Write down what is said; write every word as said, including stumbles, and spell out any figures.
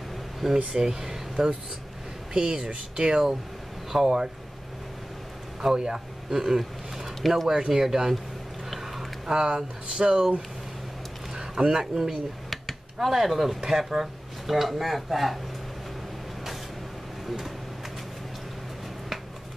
Let me see. Those peas are still hard. Oh yeah. Mm-mm. Nowhere near done. Uh, so I'm not gonna be, I'll add a little pepper. Well, matter of fact,